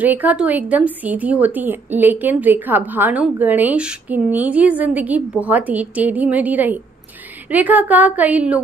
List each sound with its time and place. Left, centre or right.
0.0 s a woman's voice: centre